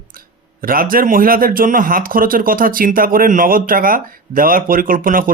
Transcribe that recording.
রাজ্যের মহিলাদের জন্য হাত খরচের কথা চিন্তা করে নগদ টাকা দেওয়ার পরিকল্পনা।